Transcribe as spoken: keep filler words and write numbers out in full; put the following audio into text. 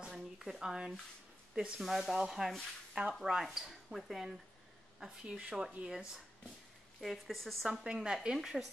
You could own this mobile home outright within a few short years. If this is something that interests